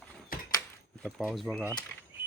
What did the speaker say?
आता पाऊस बघा.